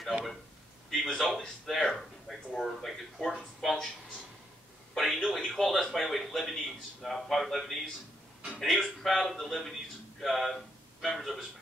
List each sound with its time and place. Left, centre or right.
0.8 s a man's voice: centre
4.9 s speech: centre